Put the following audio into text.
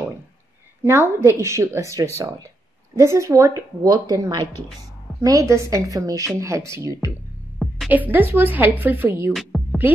Now the issue is resolved. This is what worked in my case. May this information helps you too. If this was helpful for you, please